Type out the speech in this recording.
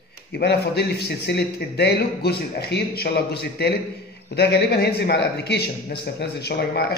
يبقى أنا فاضل لي في سلسلة ال dialogue الجزء الأخير ان شاء الله، الجزء الثالث، وده غالبا هينزل مع ال application. الناس هتنزل ان شاء الله يا جماعة.